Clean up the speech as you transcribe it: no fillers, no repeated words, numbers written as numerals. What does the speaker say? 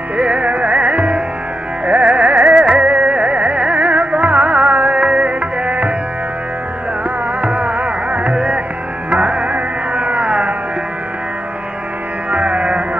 (no speech)